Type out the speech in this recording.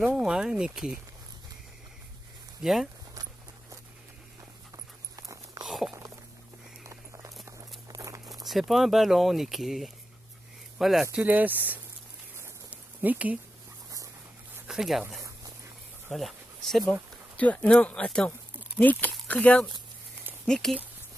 Long, hein, Niki? Viens. Oh. C'est pas un ballon, Niki. Voilà, tu laisses. Niki. Regarde. Voilà, c'est bon. Non, attends. Nick, regarde. Niki.